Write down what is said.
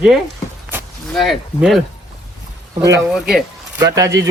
જે મેલ. ઓકે. ગટાજી.